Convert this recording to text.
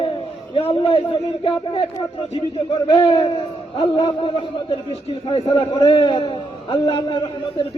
ইয়া আল্লাহ, এই জমিনকে আপনি একমাত্র জীবিত করবেন। আল্লাহ, আপনার রহমতের বৃষ্টির ফয়সালা করেন। আল্লাহ, আপনার রহমতের।